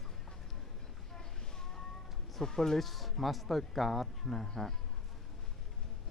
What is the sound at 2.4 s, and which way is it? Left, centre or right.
Speech, centre.